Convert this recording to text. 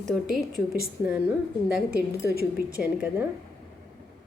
తోటి చూపిస్తున్నాను. ఇందాక తెడ్డుతో చూపించాను కదా.